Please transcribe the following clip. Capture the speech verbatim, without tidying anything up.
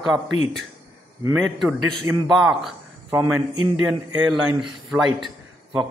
Pete made to disembark from an Indian Airlines flight for